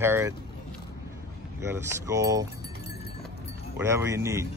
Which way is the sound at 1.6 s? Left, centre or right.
Centre.